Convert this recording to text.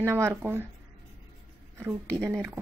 என்னவா இருக்கும்? Root D தானே இருக்கும்.